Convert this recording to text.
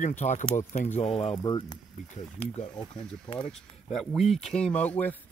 We're going to talk about things all Albertan because we've got all kinds of products that we came out with.